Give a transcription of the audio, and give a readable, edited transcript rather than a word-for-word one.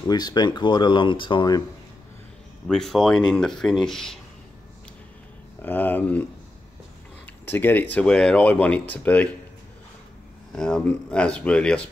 We've spent quite a long time refining the finish to get it to where I want it to be, as really I